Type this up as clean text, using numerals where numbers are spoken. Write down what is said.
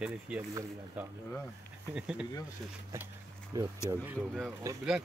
Telif yiyebilir Bülent abi. Öyle mi? Duyuluyor mu ses? Yok ya, bir şey olmaz. Ya, o Bülent.